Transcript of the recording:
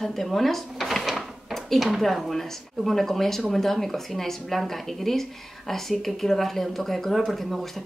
Bastante monas y compré algunas. Y bueno, como ya os he comentado, mi cocina es blanca y gris, así que quiero darle un toque de color porque me gusta.